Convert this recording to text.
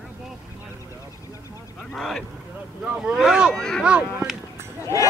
No! No!